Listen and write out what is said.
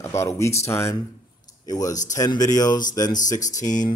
About a week's time, it was 10 videos, then 16.